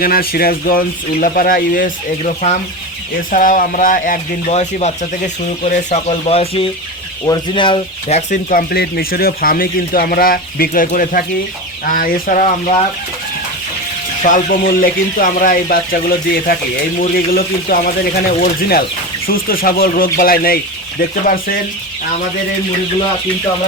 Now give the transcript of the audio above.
ঠিকানা Sirajganj, Ullapara, US agro farm. এছাড়াও আমরা একদিন বয়সী বাচ্চা থেকে শুরু করে সকল বয়সী original vaccine complete মিশরীয় ফার্মে কিন্তু আমরা বিক্রয় করে থাকি। এছাড়াও আমরা স্বল্প মূল্যে কিন্তু আমরা এই বাচ্চাগুলো দিয়ে থাকি। এই মুরগিগুলো কিন্তু আমাদের এখানে অরিজিনাল, সুস্থ সবল, রোগ বালাই নেই। দেখতে পাচ্ছেন আমাদের এই মুরগিগুলো কিন্তু আমরা।